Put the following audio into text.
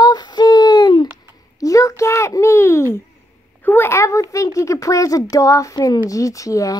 Dolphin! Look at me! Who would ever think you could play as a dolphin in GTA?